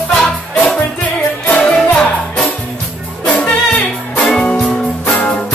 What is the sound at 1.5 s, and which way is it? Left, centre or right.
Music, left.